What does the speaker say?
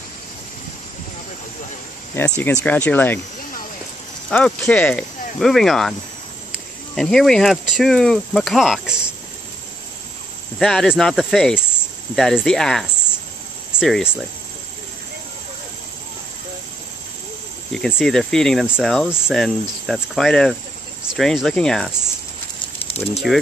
Yes, you can scratch your leg. Okay, moving on. And here we have two macaques. That is not the face, that is the ass. Seriously. You can see they're feeding themselves, and that's quite a strange looking ass. Wouldn't you